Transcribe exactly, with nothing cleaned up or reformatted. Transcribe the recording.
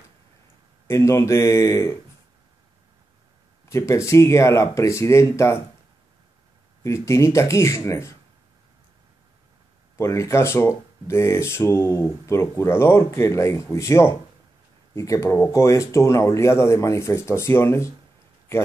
En donde se persigue a la presidenta Cristinita Kirchner por el caso de su procurador que la enjuició y que provocó esto una oleada de manifestaciones.